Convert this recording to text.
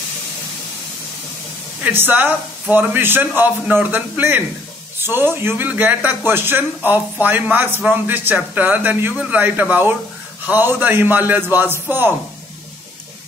It's a formation of northern plain. So you will get a question of 5 marks from this chapter. Then you will write about how the Himalayas was formed.